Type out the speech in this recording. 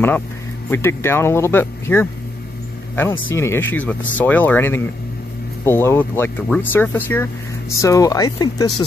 Up. We dig down a little bit here. I don't see any issues with the soil or anything below like the root surface here. So I think this is